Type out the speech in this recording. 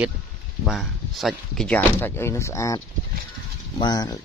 បាទសាច់កាយ៉ាសាច់អីនោះស្អាតបាទ។